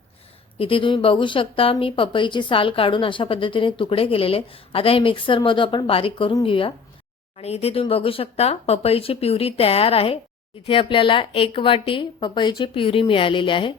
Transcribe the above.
इथे तुम्ही बघू शकता, मी पपईची साल काढून अशा पद्धतीने तुकडे केलेले. आता हे मिक्सरमधून आपण बारीक करून घेऊया. आणि इथे तुम्ही बघू शकता, पपईची प्युरी तयार आहे. इथे आपल्याला एक वाटी पपईची प्युरी मिळालेली आहे.